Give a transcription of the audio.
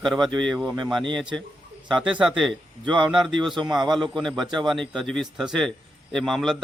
કરવા જોઈએ એવું અમે માનીએ છીએ. સાથે સાથે જો આવનાર દિવસોમાં આવા લોકોને બચાવવાની તજવીજ થશે એ મામલતદાર.